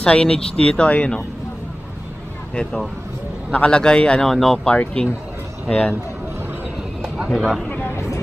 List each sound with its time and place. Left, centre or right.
0.0 s speech: centre
2.5 s speech: centre
4.3 s speech: centre
4.6 s speech: centre
7.2 s speech: centre
7.9 s vehicle: left